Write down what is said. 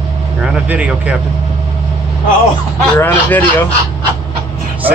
You're on a video, Captain. Oh. You're on a video.